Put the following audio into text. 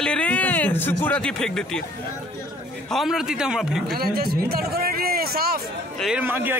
रे सुकुराती फेंक देती है, हम रहती तो हमरा फेंक देती। साफ। एर मागिया।